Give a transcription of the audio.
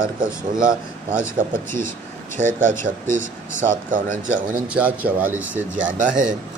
का 16, 5 का 25, 6 का 36, 7 का 49, 49 44 से ज़्यादा है।